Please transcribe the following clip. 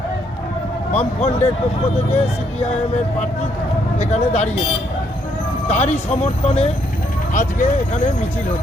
বামফ্রন্টের পক্ষ থেকে সিপিআইএমের প্রার্থী এখানে দাঁড়িয়েছে, তারই সমর্থনে আজকে এখানে মিছিল হচ্ছে।